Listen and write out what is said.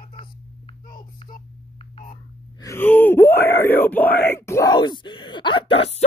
Why are you buying clothes at the